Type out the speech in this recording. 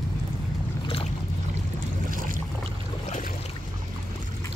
(no speech)